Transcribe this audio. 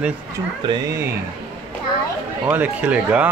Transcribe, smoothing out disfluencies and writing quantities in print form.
Dentro de um trem. Olha que legal.